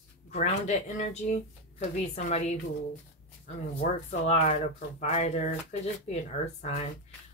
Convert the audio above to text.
Grounded energy. Could be somebody who, I mean, works a lot, a provider. Could just be an earth sign.